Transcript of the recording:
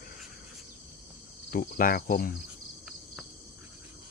ตุลาคม